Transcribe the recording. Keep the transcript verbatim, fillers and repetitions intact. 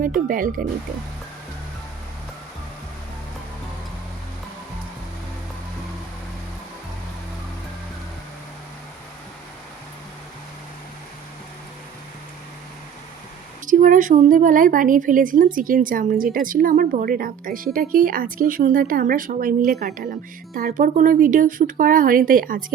একটু ব্যালকনিতে। বৃষ্টি ভরা সন্ধেবেলায় বানিয়ে ফেলেছিলাম চিকেন চাউমিন, যেটা ছিল আমার বরের আবদার। সেটাকেই আজকে সন্ধ্যাটা আমরা সবাই মিলে কাটালাম। তারপর কোনো ভিডিও শ্যুট করা হয়নি, তাই আজকে।